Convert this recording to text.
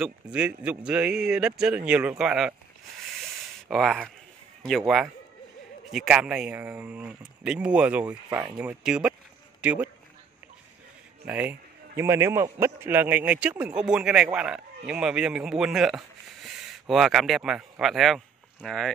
Rụng dưới đất rất là nhiều luôn các bạn ạ. Wow, nhiều quá. Như cam này đến mùa rồi phải, nhưng mà chưa bứt. Đấy. Nhưng mà nếu mà bứt là ngày trước mình có buôn cái này các bạn ạ. Nhưng mà bây giờ mình không buôn nữa. Wow, cam đẹp mà, các bạn thấy không? Đấy.